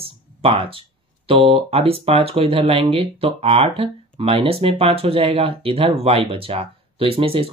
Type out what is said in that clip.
5। तो अब इस 5 को इधर लाएंगे तो 8 माइनस में 5 हो जाएगा, इधर y बचा, तो इसमें से इसको।